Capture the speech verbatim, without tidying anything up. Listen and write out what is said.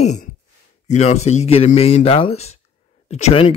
You know what I'm saying? You get a million dollars. The trainer.